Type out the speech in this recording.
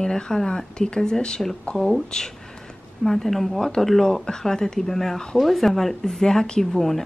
אלך על התיק הזה של קואוץ'. מה אתן אומרות? עוד לא החלטתי ב-100%, אבל זה הכיוון.